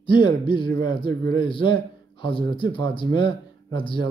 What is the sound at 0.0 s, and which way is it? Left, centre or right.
A man's voice, left.